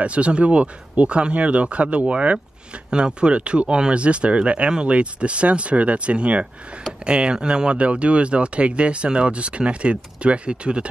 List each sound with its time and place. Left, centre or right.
0.0 s speech: right